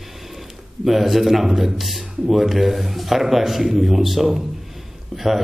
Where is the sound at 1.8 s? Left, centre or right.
Centre.